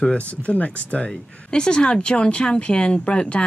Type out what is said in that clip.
To us the next day. This is how John Champion broke down.